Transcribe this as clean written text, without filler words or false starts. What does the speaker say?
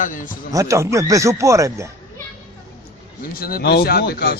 А то ні, без опори, бля. Він ще не На одну присяде, каже.